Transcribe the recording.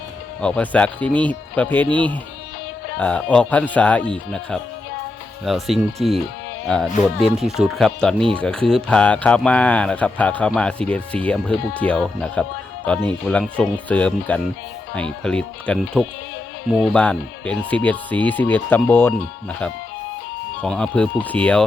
ออกพรรษาที่มีประเพณี ออกพรรษาอีกนะครับ แล้วสิ่งที่ โดดเด่นที่สุดครับ ตอนนี้ก็คือผ้าขาวม้านะครับผ้าขาวม้า11สีอำเภอภูเขียวนะครับ ตอนนี้กำลังส่งเสริมกันให้ผลิตกันทุก หมู่บ้านเป็น11สี11ตำบลนะครับ ของอำเภอภูเขียว